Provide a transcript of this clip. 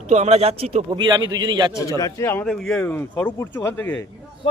তো আমরা যাচ্ছি তো, প্রবীর আমি দুজনেই যাচ্ছি, চলো। যাচ্ছে আমাদের ইয়ে স্বরূপ উঠছে ওখান থেকে।